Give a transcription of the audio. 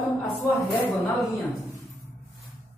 A sua régua na linha.